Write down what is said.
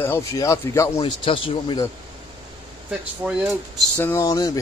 That helps you out. If you got one of these testers you want me to fix for you, send it on in. Be